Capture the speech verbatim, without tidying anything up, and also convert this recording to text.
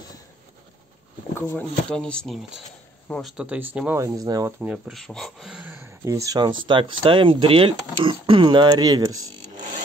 Такого никто не снимет. Может, кто-то и снимал, я не знаю, вот мне пришел. Есть шанс. Так, ставим дрель на реверс.